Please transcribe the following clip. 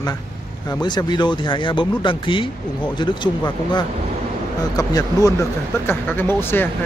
Mới xem video thì hãy bấm nút đăng ký ủng hộ cho Đức Trung và cũng cập nhật luôn được tất cả các cái mẫu xe.